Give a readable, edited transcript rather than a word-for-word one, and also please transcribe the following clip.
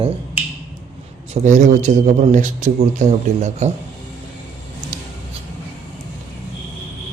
So கைரேகை வச்சதுக்கப்புறம் next கொடுத்தேன் அப்படின்னாக்கா.